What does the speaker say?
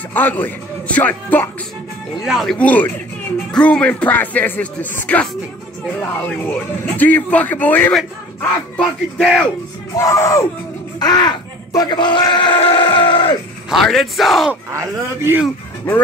Ugly. Chud fucks in Lollywood. Grooming process is disgusting in Lollywood. Do you fucking believe it? I fucking do. Woo! I fucking believe! Heart and soul, I love you.